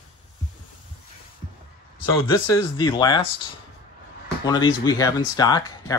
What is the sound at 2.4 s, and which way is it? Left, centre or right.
Speech, centre.